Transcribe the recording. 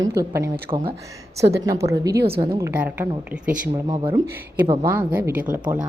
Click பண்ணி வச்சுக்கோங்க. So that நான் போடுற வீடியோஸ் வந்து உங்களுக்கு டேரெக்டாக நோட்டிஃபிகேஷன் மூலமாக வரும். இப்போ வாங்க வீடியோக்குள்ளே போகலாம்.